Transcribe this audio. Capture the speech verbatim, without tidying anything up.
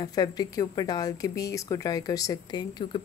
Fabric के ऊपर डाल के भी इसको ड्राई कर सकते हैं, क्योंकि।